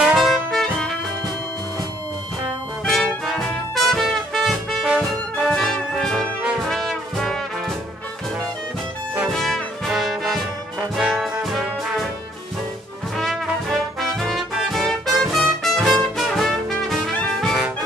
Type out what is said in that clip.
(no speech)